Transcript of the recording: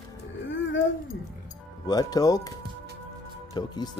What, Toke? Toki's the